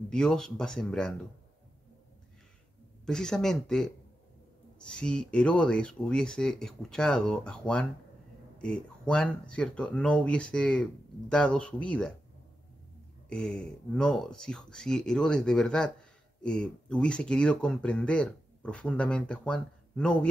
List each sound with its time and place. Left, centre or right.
0.1 s speech: centre
3.1 s speech: centre
13.3 s speech: centre